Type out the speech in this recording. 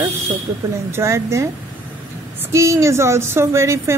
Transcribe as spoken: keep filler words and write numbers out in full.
So people enjoy it there. Skiing is also very famous.